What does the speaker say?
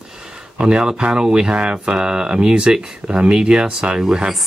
On the other panel we have a music media, so we have